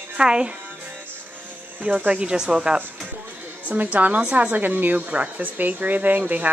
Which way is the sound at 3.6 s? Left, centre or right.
Right.